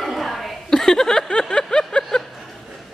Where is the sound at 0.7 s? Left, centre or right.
Centre.